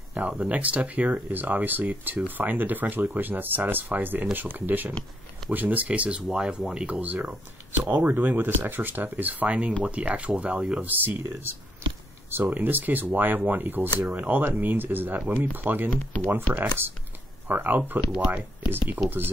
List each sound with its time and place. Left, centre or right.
0.3 s speech: centre
11.0 s speech: right
15.9 s speech: left
16.5 s speech: right